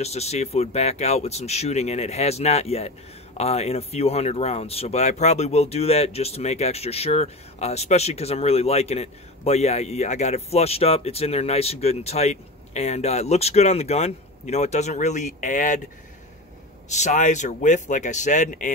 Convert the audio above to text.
Just to see if it would back out with some shooting, and it has not yet in a few hundred rounds. So, but I probably will do that just to make extra sure, especially because I'm really liking it. But yeah, I got it flushed up. It's in there nice and good and tight, and it looks good on the gun. You know, it doesn't really add size or width, like I said.